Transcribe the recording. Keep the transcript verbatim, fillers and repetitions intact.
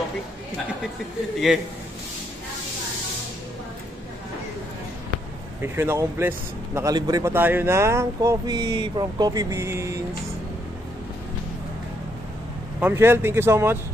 Coffee. Sige. Mission accomplished. Nakalibre pa tayo ng coffee from Coffee Beans. Ma'am Shell, thank you so much.